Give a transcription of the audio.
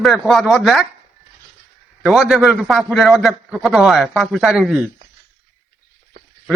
অর্ধেক তো অর্ধেক হলে তো 5 ফুটের অর্ধেক কত হয়? 5 ফুট 4 ইঞ্চি।